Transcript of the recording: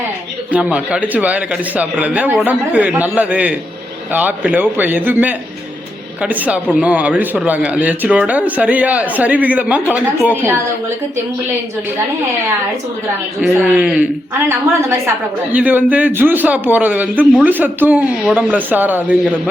ஆமாம், கடிச்சு வாயில கடிச்சு சாப்பிட்றது உடம்புக்கு நல்லது. ஆப்பிளோ இப்போ எதுவுமே கடிச்சு சாப்பிடணும் அப்படின்னு சொல்கிறாங்க. அந்த எச்சிலோட சரியாக சரி விகிதமாக கலந்து போகும். இல்லாதவங்களுக்கு தெம்புலைன்னு சொல்லி தானே அடிச்சு கொடுக்குறாங்க ஜூஸ். ஆனா நம்மளும் அந்த மாதிரி சாப்பிடக்கூடாது. இது வந்து ஜூஸாக போகிறது வந்து முழு சத்தும் உடம்புல சாராதுங்கிற மாதிரி.